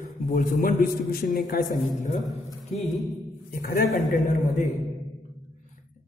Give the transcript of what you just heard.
बोल्झमन डिस्ट्रीब्युशनने काय सांगितलं की एखाद्या कंटेनरमध्ये